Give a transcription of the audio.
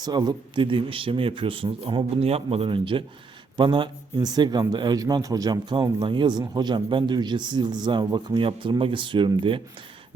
Alıp dediğim işlemi yapıyorsunuz. Ama bunu yapmadan önce bana Instagram'da Ercüment Hocam kanalından yazın. Hocam ben de ücretsiz yıldızname bakımı yaptırmak istiyorum diye.